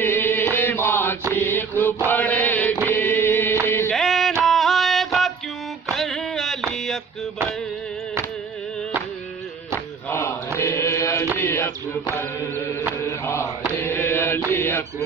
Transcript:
माँ चीख पड़ेगी। चैन आएगा क्यों कर अली अकबर, हाय अली अकबर, हाय अली अकबर।